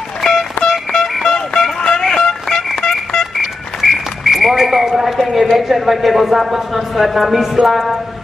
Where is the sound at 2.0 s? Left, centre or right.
Centre.